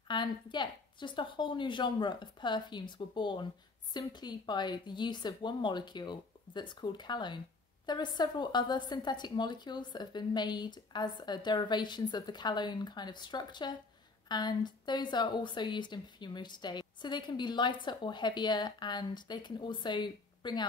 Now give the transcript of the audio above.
And yet, just a whole new genre of perfumes were born simply by the use of one molecule that's called Calone. There are several other synthetic molecules that have been made as derivations of the Calone kind of structure, and those are also used in perfumery today. So they can be lighter or heavier, and they can also bring out